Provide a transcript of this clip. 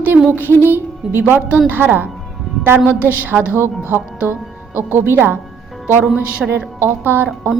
মুখিনী বিবর্তন ধারা, তার মধ্যে সাধক, ভক্ত ও কবিরা পরমেশ্বরের অপার।